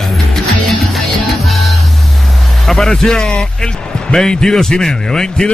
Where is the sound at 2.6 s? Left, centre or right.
Centre.